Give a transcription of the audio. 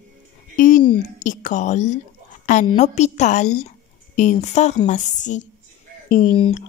Une école, un hôpital, une pharmacie, une.